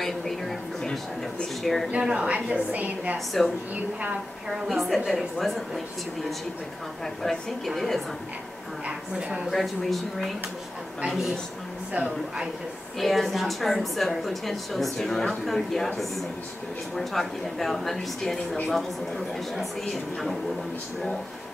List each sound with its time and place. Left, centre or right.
0.0 s a sound: centre
1.6 s speech: centre
1.9 s a woman's voice: centre
4.5 s speech: centre
7.2 s speech: centre
8.8 s a woman's voice: centre
9.5 s a woman's voice: centre
13.0 s speech: centre